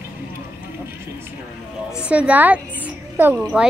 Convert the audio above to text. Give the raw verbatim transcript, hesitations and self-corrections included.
So that's the light.